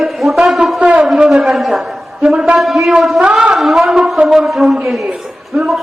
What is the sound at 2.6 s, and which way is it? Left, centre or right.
Speech, centre.